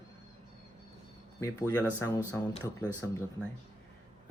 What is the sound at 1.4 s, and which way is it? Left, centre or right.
Speech, centre.